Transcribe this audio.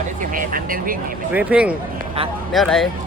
เดี๋ยวสิให้อันเต้นวิ่งนี่ มีเพ่ง แนวไหน